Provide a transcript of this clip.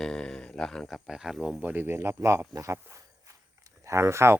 เราหันกลับไปครับรวมบริเวณรอบๆนะครับ ทางเข้า